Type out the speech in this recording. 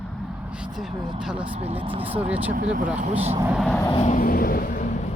İşte böyle Talas Belediyesi oraya çöpünü bırakmış.